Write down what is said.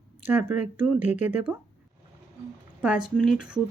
তারপর একটু ঢেকে দেব। 5 মিনিট।